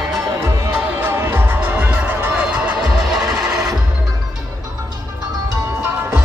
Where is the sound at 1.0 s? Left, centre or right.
Right.